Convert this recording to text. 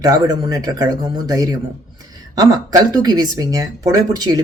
திராவிட முன்னேற்ற கழகமும் தைரியமும். ஆமாம், கல் தூக்கி வீசுவீங்க, புடவை பிடிச்சி.